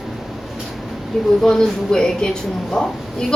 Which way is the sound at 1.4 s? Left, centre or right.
Centre.